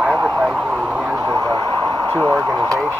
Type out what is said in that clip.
Advertising in the hands of two organizations.